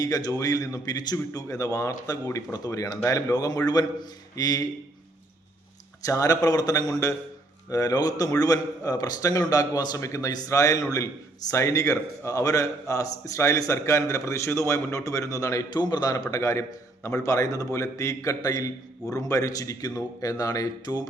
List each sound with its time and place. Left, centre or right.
0.0 s a man's voice: left
6.1 s a man's voice: left
15.7 s a man's voice: left